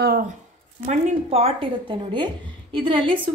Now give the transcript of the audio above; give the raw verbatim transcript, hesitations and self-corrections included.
ಮಣ್ಣಿನ ಪಾಟ್ ಇರುತ್ತೆ ನೋಡಿ, ಇದರಲ್ಲಿ.